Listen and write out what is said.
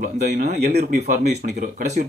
இந்த என்ன எல் இருக்கக்கூடிய ஃபார்முலா யூஸ் பண்ணிக்கிறோம். கடைசி.